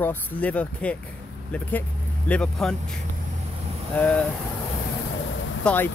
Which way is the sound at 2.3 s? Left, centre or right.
Centre.